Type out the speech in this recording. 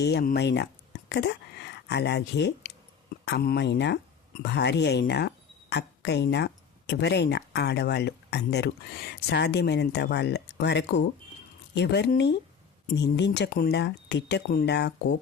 ఏ అమ్మైనా కదా. అలాగే అమ్మైనా, భార్య అయినా, అక్కైనా, ఎవరైనా ఆడవాళ్ళు అందరూ సాధ్యమైనంత వాళ్ళ వరకు ఎవరిని నిందించకుండా, తిట్టకుండా,